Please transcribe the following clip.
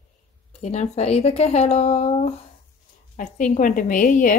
inaan faa'iido ka helo. I think waan dhameeyey.